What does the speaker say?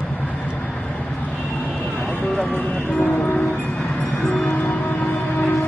ଦୌଡ଼ା ଦୌଡ଼ି।